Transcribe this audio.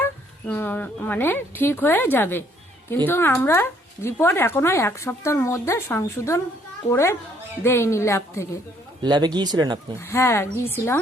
মানে ঠিক হয়ে যাবে, কিন্তু আমরা রিপোর্ট এখনো এক সপ্তাহের মধ্যে সংশোধন করে দেইনি ল্যাব থেকে। ল্যাবে গিয়েছিলেন আপনি? হ্যাঁ, গিয়েছিলাম।